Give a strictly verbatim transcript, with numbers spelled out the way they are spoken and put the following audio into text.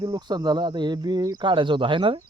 नुकसान झालं. आता हे बी काढायचं होतं आहे ना रे?